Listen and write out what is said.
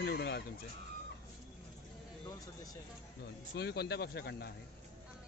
निवडून आले तुमचे? दोन सदस्य आहेत. दोन. तुम्ही कोणत्या पक्षाकडनं आहे?